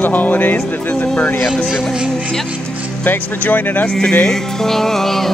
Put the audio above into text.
The holidays to visit Bernie, I'm assuming. Yep. Thanks for joining us today. Thank you.